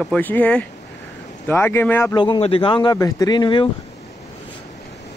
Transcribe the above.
पोशी है। तो आगे मैं आप लोगों को दिखाऊंगा बेहतरीन व्यू।